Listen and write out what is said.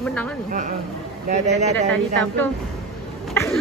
Menang lah ni. Dah. Dah dah tu.